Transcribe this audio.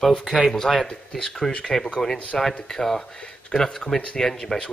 Both cables, I had this cruise cable going inside the car. It's going to have to come into the engine bay, so